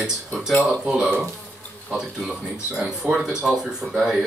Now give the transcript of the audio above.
Hotel Apollo, had ik toen nog niet. En voordat dit half uur voorbij